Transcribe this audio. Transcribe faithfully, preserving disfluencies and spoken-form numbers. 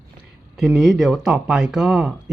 ทีนี้เดี๋ยวต่อไปก็